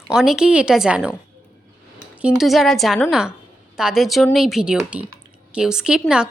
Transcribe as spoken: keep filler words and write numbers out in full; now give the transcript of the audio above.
অনেকেই এটা জানো, কিন্তু যারা জানো না তাদের জন্য এই ভিডিওটি, কেউ স্কিপ না।